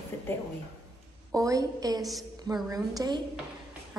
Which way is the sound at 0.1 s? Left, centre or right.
Centre.